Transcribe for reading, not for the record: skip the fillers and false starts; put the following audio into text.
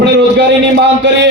રોજગારીની માંગ કરીએ.